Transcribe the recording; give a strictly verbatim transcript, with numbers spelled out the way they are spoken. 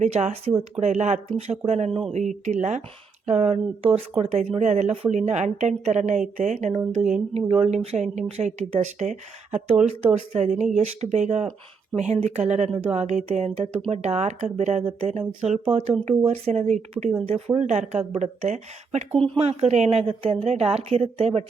ಜಾಸ್ತಿ ಹೊತ್ತು ಕೂಡ ಇಲ್ಲ, ಹತ್ತು ನಿಮಿಷ ಕೂಡ ನಾನು ಇಟ್ಟಿಲ್ಲ. ತೋರಿಸ್ಕೊಡ್ತಾ ಇದ್ದೀನಿ ನೋಡಿ. ಅದೆಲ್ಲ ಫುಲ್ ಇನ್ನೂ ಅಂಟಂಟು ಥರನೇ ಐತೆ. ನಾನೊಂದು ಎಂಟು ನಿಮ್ ಏಳು ನಿಮಿಷ ಎಂಟು ನಿಮಿಷ ಇಟ್ಟಿದ್ದಷ್ಟೇ. ಅದು ತೊಳ್ದು ತೋರಿಸ್ತಾ ಇದ್ದೀನಿ ಎಷ್ಟು ಬೇಗ ಮೆಹಂದಿ ಕಲರ್ ಅನ್ನೋದು ಆಗೈತೆ ಅಂತ. ತುಂಬ ಡಾರ್ಕಾಗಿ ಬೇರೆ ಆಗುತ್ತೆ. ನಾವು ಸ್ವಲ್ಪ ಹೊತ್ತು ಒಂದು ಟೂ ಅವರ್ಸ್ ಏನಾದರೂ ಇಟ್ಬಿಟ್ಟಿವಿ ಅಂದರೆ ಫುಲ್ ಡಾರ್ಕ್ ಆಗಿಬಿಡುತ್ತೆ. ಬಟ್ ಕುಂಕುಮ ಹಾಕಿದ್ರೆ ಏನಾಗುತ್ತೆ ಅಂದರೆ ಡಾರ್ಕ್ ಇರುತ್ತೆ, ಬಟ್.